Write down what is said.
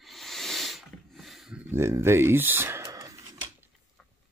Then these.